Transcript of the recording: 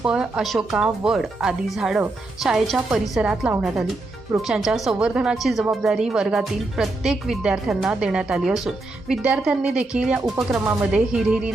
अशोका, वड आदी झाडं शाळेच्या परिसरात लावण्यात आली. वृक्षांच्या संवर्धनाची जबाबदारी वर्गातील प्रत्येक विद्यार्थ्यांना देण्यात आली असून विद्यार्थ्यांनी देखील या उपक्रमामध्ये हिरिरीने.